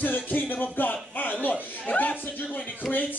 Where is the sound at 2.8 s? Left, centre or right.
Centre.